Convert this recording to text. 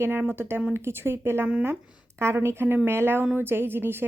কেনার মতো তেমন কিছুই পেলাম না, কারণ এখানে মেলা অনুযায়ী জিনিসের।